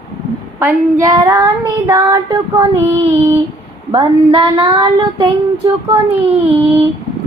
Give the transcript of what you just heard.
పంజరాన్ని దాటుకొని బంధనాలు తెంచుకొని.